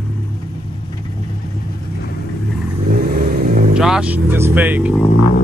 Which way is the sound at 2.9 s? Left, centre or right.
Right.